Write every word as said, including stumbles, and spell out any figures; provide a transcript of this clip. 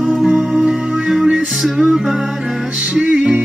より素晴らしい。